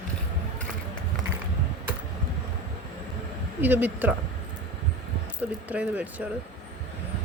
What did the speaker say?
ഇത് മിത്രയിൽ നിന്ന് മേടിച്ചതാണ്.